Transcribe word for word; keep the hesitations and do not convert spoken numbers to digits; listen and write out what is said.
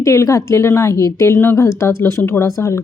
तेल घातलेलं नाही. तेल न घालताच लसूण थोडासा हलका.